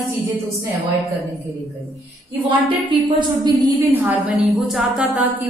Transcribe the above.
चीजें तो उसने अवॉइड करने के लिए करी। He wanted people should be live in harmony. वो चाहता था कि